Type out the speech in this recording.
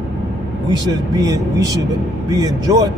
We should be in joy.